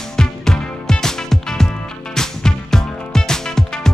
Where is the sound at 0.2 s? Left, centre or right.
Centre.